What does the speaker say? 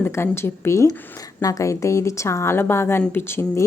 అందుకని చెప్పి నాకైతే ఇది చాలా బాగా అనిపించింది.